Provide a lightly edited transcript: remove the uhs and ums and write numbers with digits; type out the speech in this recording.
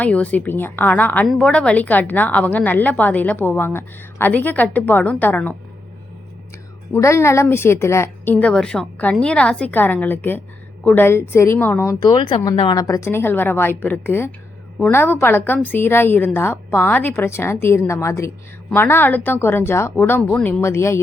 யோசிப்பீங்க. ஆனால் அன்போட வழிகாட்டினா அவங்க நல்ல பாதையில் போவாங்க. அதிக கட்டுப்பாடும் தரணும். உடல் நலம் விஷயத்தில் இந்த வருஷம் கன்னி ராசிக்காரங்களுக்கு குடல், செரிமானம், தோல் சம்பந்தமான பிரச்சனைகள் வர வாய்ப்பு இருக்குது. உணவு பழக்கம் சீராக இருந்தால் பாதி பிரச்சனை தீர்ந்த மாதிரி. மன அழுத்தம் குறைஞ்சா உடம்பும் நிம்மதியாக.